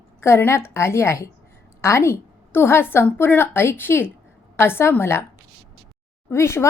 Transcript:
करण्यात आली आहे आणि तू हा संपूर्ण ऐकशील असा मला विश्वास.